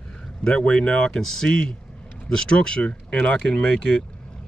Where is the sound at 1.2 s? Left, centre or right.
Centre; by 3.4 s left.